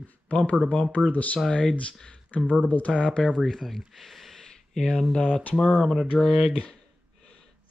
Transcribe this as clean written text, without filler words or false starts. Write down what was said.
Bumper to bumper, the sides, convertible top, everything. And tomorrow I'm going to drag